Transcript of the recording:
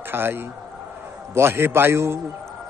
ঠাই। বহে বায়ু।